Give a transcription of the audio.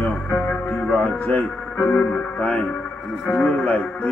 Young D-Rod J, do my thing. I'ma do it like this.